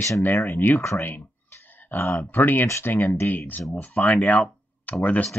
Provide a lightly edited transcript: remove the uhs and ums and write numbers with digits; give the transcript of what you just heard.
There in Ukraine. Pretty interesting indeed. So we'll find out where this